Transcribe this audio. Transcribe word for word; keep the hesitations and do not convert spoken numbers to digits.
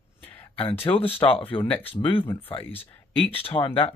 And until the start of your next movement phase, each time that